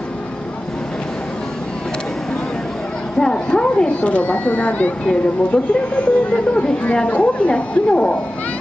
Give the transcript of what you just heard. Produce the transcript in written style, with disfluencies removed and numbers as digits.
さあ、ターゲットの場所なんですけれども、どちらかというとそうですね、大きな木の